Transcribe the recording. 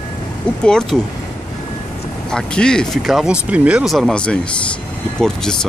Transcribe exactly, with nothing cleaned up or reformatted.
O porto. Aqui ficavam os primeiros armazéns do Porto de Santos.